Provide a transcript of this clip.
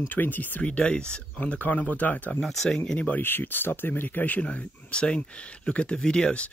23 days on the carnivore diet. I'm not saying anybody should stop their medication. I'm saying look at the videos.